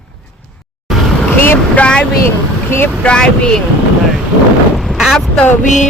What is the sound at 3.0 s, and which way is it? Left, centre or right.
Speech, centre.